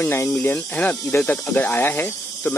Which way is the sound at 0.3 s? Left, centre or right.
Centre.